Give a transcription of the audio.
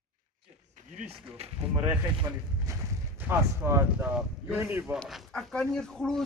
Hierdie stoof kom reguit van die asgat af. Univar. Ek kan nie eens glo.